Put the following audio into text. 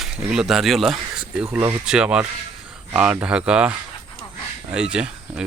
এগুলো দাঁড়িওলা, এগুলো হচ্ছে আমার ঢাকা, এই যে।